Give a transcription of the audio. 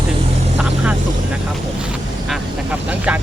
ถึง 350 นะครับผมอ่ะนะครับหลังจาก